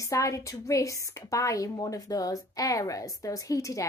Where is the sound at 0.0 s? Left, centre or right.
Left.